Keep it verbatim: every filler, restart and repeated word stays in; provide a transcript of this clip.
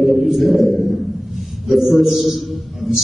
Don't use that anymore. The first, uh, the